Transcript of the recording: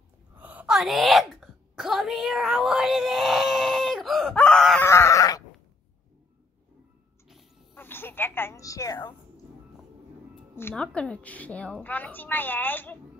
An egg? Come here, I want an egg! Ah! Okay, Declan, chill. I'm not gonna chill. You wanna see my egg?